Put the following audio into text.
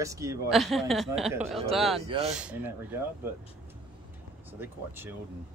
Rescue by Australian Snowcatchers. Well done. In that regard, but so they're quite chilled and.